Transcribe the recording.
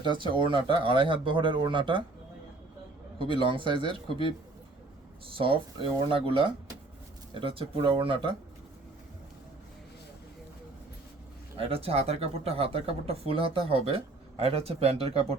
এটা হচ্ছে ওড়নাটা, 2.5 হাত বহরের ওড়নাটা, খুবই লং সাইজের, খুবই সফট এই ওড়নাগুলা। এটা হচ্ছে পুরো ওড়নাটা। আর এটা হচ্ছে হাতার কাপড়টা, হাতার কাপড়টা ফুল হাতা হবে। আর এটা হচ্ছে প্যান্টের কাপড়।